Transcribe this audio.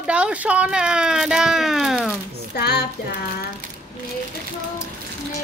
Dawb so na, dab. Stop, dab.